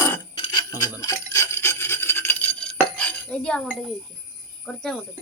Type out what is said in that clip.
അങ്ങനെ തന്നെ. ഇത് അങ്ങോട്ടേക്ക് വയ്ക്കും, കുറച്ചങ്ങോട്ടേക്ക്.